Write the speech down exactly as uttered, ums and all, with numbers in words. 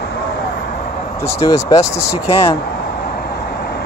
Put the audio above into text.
Just do as best as you can.